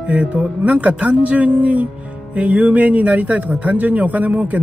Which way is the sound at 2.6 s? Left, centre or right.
Right.